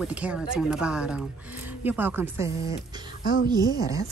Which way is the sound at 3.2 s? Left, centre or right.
Left.